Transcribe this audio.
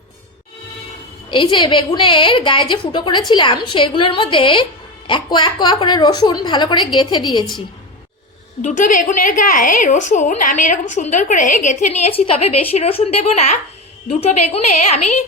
এই যে বেগুনের গায়ে যে ফুটো করেছিলাম সেগুলোর মধ্যে এক কোয়া এক কোয়া করে রসুন ভালো করে গেঁথে দিয়েছি। দুটো বেগুনের গায়ে রসুন আমি এরকম সুন্দর করে গেঁথে নিয়েছি, তবে বেশি রসুন দেব না। দুটো বেগুনে আমি